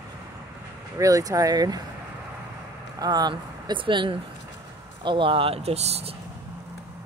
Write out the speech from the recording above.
Really tired. It's been a lot, just